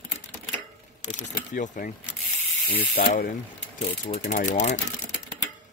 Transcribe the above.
It's just a feel thing. You just dial it in until it's working how you want it.